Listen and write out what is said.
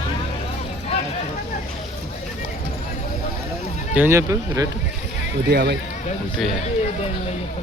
ఏం చెప్పు రేటు? 1.50. 1.50.